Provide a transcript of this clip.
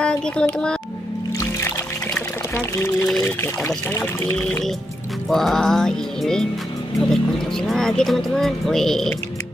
Lagi teman-teman. Kita kocok-kocok lagi, kita bersihkan lagi. Wah, ini mobil konstruksi lagi teman-teman. Wih.